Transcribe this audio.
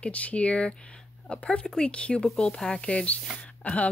Here, a perfectly cubical package.